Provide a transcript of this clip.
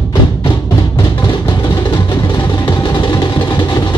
(no speech)